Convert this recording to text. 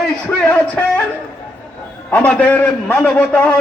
শুয়ে আছেন আমাদের মানবতা।